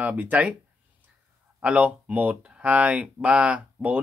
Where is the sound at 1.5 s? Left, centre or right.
Centre.